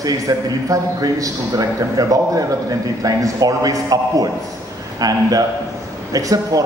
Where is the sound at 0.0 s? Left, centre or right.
Right.